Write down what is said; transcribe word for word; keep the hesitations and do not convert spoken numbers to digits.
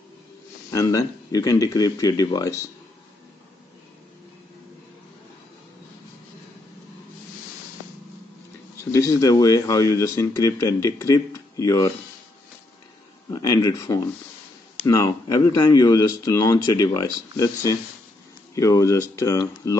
and then you can decrypt your device. So this is the way how you just encrypt and decrypt your Android phone. Now every time you just launch your device, let's say you just uh,